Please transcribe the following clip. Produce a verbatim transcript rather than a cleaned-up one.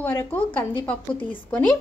వరకు కందిపప్పు తీసుకొని.